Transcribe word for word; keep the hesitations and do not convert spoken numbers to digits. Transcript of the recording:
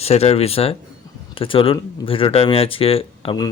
সেটার বিষয়। তো চলুন, ভিডিওটা আমি আজকে আপনাদের।